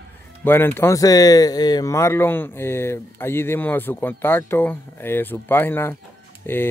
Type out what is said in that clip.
Bueno, entonces, Marlon, allí dimos su contacto, su página.